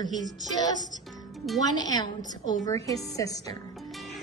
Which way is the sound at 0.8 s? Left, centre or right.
Centre.